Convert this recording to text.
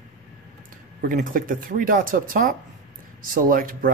We're going to click the three dots up top, select